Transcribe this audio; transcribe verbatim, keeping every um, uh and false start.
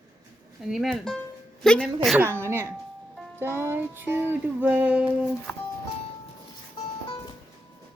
อันนี้แม่อันนี้แม่ไม่เคยฟังแล้วเนี่ย Joy to the world.